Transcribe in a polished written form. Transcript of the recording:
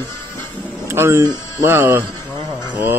啊你蛮好了。哦。